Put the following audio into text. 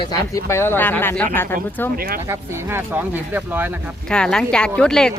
30ใบละ ตามนั้นเนาะค่ะท่านผู้ชม นะครับ452หยิบเรียบร้อยนะครับ ค่ะ หลังจากจุดเลข